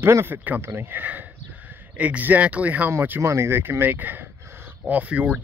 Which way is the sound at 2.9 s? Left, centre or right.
Right.